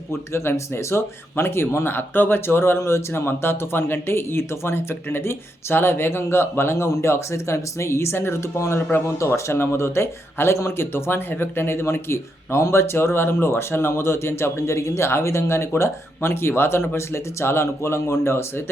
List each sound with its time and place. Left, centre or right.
0.3 s speech: left